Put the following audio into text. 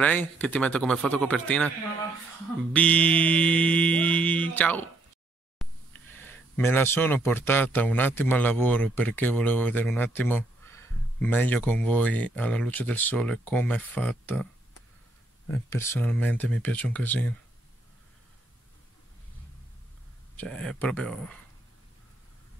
Lei che ti metto come fotocopertina? B. Ciao. Me la sono portata un attimo al lavoro perché volevo vedere un attimo meglio con voi alla luce del sole come è fatta. E personalmente mi piace un casino. Cioè, è proprio.